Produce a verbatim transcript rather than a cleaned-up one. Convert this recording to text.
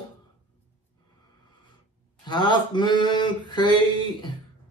Half Moon Crate.